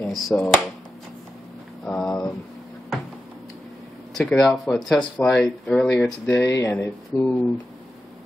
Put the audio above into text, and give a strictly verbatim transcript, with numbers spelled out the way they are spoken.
And so um, took it out for a test flight earlier today, and it flew.